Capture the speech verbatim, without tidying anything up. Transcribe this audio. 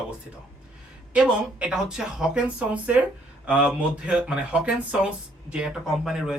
অবস্থিত এবং এটা হচ্ছে হকেনসন্সের মধ্যে, মানে হকেনসন্স যে একটা কোম্পানি রয়েছে।